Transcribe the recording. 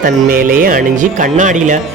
தன் மேலேயே அணிஞ்சு கண்ணாடியில